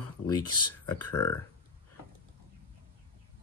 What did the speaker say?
Leaks occur.